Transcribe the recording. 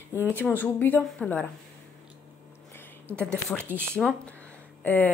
Iniziamo subito. Allora, intanto è fortissimo.